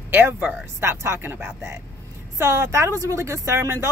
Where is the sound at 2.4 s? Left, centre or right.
Right.